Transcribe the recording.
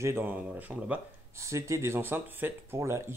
J'ai dans la chambre là-bas, c'était des enceintes faites pour la